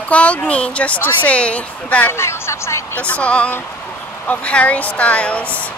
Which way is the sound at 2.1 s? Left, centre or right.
Left.